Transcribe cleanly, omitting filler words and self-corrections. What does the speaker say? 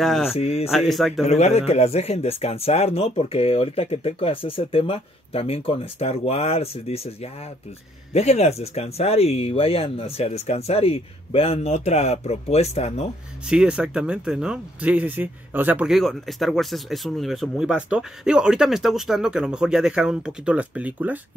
Sí, exactamente. En lugar de que las dejen descansar, ¿no? Porque ahorita que tocas ese tema, también con Star Wars, dices, ya, pues déjenlas descansar y vayan hacia descansar y vean otra propuesta, ¿no? Sí, exactamente, ¿no? Sí. O sea, porque digo, Star Wars es un universo muy vasto. Digo, ahorita me está gustando que a lo mejor ya dejaron un poquito las películas.